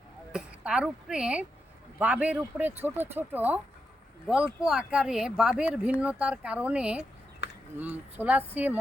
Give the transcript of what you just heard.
তার উপরে বাবের উপরে ছোট ছোট গল্প আকারে বাবের ভিন্নতার কারণে সোলাসি।